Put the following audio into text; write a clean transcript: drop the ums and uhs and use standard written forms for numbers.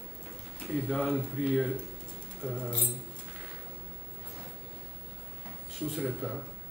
I dan prije susreta.